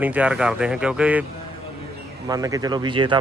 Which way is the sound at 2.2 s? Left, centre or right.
Centre.